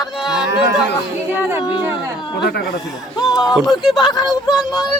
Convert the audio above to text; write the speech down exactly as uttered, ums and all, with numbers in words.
কোথায় টাকাটা ছিল? কি বাগান উপর।